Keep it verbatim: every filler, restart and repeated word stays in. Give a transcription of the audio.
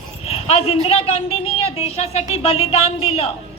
आज इंदिरा गांधींनी या देशासाठी बलिदान दिलं.